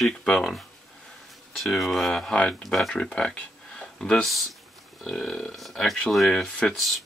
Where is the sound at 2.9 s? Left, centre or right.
Centre.